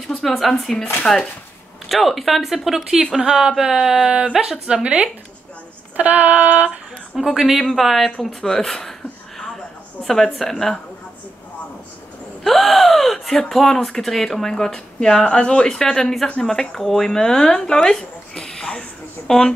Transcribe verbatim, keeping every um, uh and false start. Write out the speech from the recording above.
Ich muss mir was anziehen, mir ist kalt. Joe, ich war ein bisschen produktiv und habe Wäsche zusammengelegt. Tada! Und gucke nebenbei Punkt zwölf. Ist aber jetzt zu Ende. Sie hat Pornos gedreht, oh mein Gott. Ja, also ich werde dann die Sachen immer wegräumen, glaube ich. Und